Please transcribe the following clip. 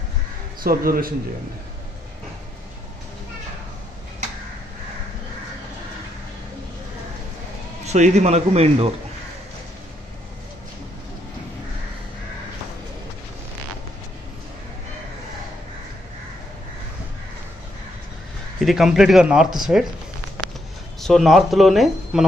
So observation చేయండి. So ఇది మనకు మెయిన్ డోర్. ఇది కంప్లీట్గా north side. So నార్త్లోనే మనం.